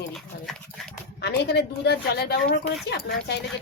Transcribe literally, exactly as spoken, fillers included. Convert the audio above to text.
দিতে হবে। আমি এখানে দুধ আর জলের ব্যবহার করেছি, আপনারা চাইলে।